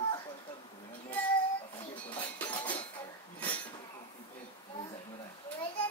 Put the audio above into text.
Quan tâm của người hâm mộ và phóng viên Tuấn Anh thông tin thêm về giải đua này.